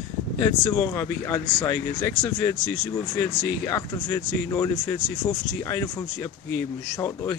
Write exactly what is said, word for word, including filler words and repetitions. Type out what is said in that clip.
Letzte Woche habe ich Anzeige sechsundvierzig, siebenundvierzig, achtundvierzig, neunundvierzig, fünfzig, einundfünfzig abgegeben. Schaut euch